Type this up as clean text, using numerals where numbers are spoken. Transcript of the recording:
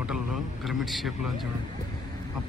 హోటల్లో పిరమిడ్ షేప్లో చూడండి. ఆ.